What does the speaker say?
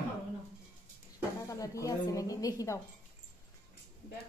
সাদা কালারই আছে নাকি দেখি দাও।